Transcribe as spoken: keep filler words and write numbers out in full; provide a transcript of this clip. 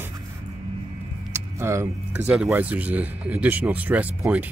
Because um, otherwise there's an additional stress point.